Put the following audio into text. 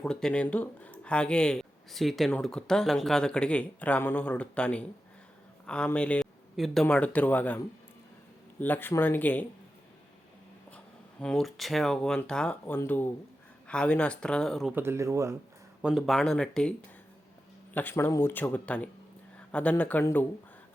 ಕೊಡುತ್ತೇನೆ ಎಂದು ಹಾಗೆ ಸೀತೆಯನ್ನು ಹುಡುಕುತ್ತಾ ಲಂಕಾದ ಕಡೆಗೆ ರಾಮನು ಹೊರಡುತ್ತಾನೆ. ಆಮೇಲೆ ಯುದ್ಧ ಮಾಡುತ್ತಿರುವಾಗ ಲಕ್ಷ್ಮಣನಿಗೆ ಮೂರ್ಛೆ ಹೋಗುವಂತಹ ಒಂದು ಹಾವಿನ ಅಸ್ತ್ರ ರೂಪದಲ್ಲಿರುವ ಒಂದು ಬಾಣ ನಟ್ಟಿ ಲಕ್ಷ್ಮಣ ಮೂರ್ಛೆ ಹೋಗುತ್ತಾನೆ. ಅದನ್ನು ಕಂಡು.